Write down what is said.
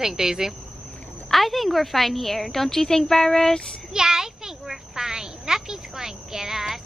Think, Daisy? I think we're fine here. Don't you think, Briarose? Yeah, I think we're fine. Nothing's going to get us.